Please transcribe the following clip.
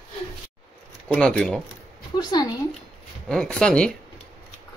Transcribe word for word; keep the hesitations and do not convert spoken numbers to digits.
これなんていうの？ खुर्सानी। うん、草に。